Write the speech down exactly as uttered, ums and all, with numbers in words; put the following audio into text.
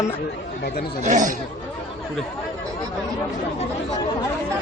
पुढे.